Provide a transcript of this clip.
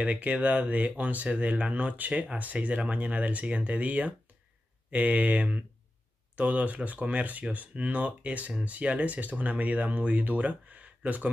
De queda de 11 de la noche a 6 de la mañana del siguiente día. Todos los comercios no esenciales, esto es una medida muy dura. Los